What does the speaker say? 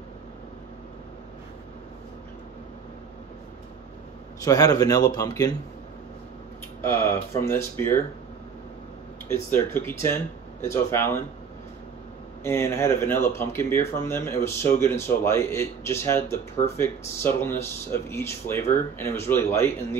So I had a vanilla pumpkin from this beer. It's their cookie tin. It's O'Fallon. And I had a vanilla pumpkin beer from them. It was so good and so light. It just had the perfect subtleness of each flavor, and it was really light. And